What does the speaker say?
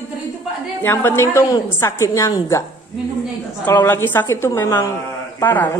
Yang penting tuh sakitnya enggak. Kalau lagi sakit tuh memang parah kan.